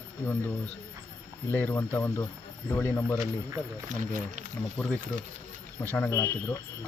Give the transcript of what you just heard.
ಈ ಒಂದು ಇಲ್ಲೇ ಇರುವಂಥ ಒಂದು ಹಿಡುವಳಿ ನಂಬರಲ್ಲಿ ನಮಗೆ ನಮ್ಮ ಪೂರ್ವಿಕರು ಸ್ಮಶಾನಗಳು ಹಾಕಿದರು.